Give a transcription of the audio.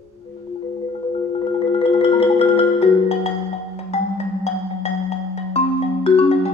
(no speech)